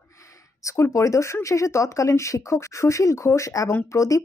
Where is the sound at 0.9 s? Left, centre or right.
Left.